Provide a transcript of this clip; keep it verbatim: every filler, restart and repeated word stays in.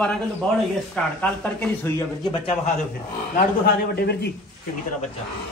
Baran kilo बौल होई है start, कल तड़के दी सूई आ वीर जी। बच्चा विखा दियो, फिर नाड़ू दिखा दियो वड्डे वीर जी चंगी तरह बच्चा।